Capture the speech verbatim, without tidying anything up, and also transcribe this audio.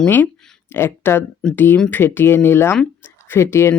আমি একটা ডিম ফেটিয়ে নিলাম। ফেটিয়ে।